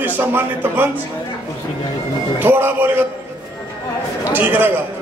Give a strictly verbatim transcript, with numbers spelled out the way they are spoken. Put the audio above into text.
सम्मानित मंच, थोड़ा बोलेगा ठीक रहेगा।